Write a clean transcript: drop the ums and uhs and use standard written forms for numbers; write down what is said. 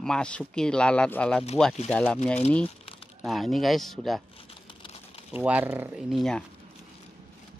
Masuki lalat-lalat buah di dalamnya ini. Nah, ini guys sudah keluar ininya.